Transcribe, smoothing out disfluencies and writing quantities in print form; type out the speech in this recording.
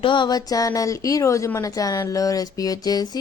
To our channel. ఈరోజు మన ఛానల్లో రెసిపీ వచ్చేసి